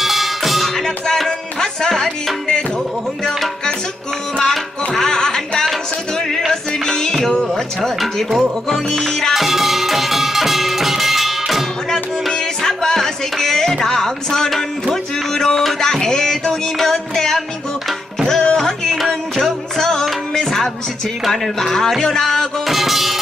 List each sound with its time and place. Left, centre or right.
0.0 s music: centre
4.4 s music: centre
8.0 s speech: centre
8.6 s music: centre
9.3 s music: centre
11.9 s music: centre
22.7 s music: centre